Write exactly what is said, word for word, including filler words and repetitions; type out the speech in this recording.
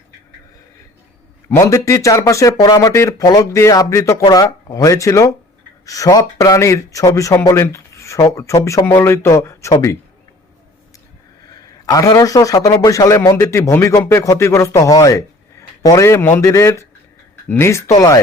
মন্দিরটির চারপাশে পোড়ামাটির ফলক দিয়ে আবৃত করা হয়েছিল সব প্রাণীর ছবি সম্বলিত ছবি সম্বলিত ছবি। আঠারোশো সাতানব্বই সালে মন্দিরটি ভূমিকম্পে ক্ষতিগ্রস্ত হয়। পরে মন্দিরের নিচতলায়।